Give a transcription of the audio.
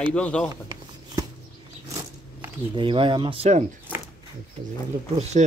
Aí do anzol, rapaz. E daí vai amassando. Vai fazendo o processo.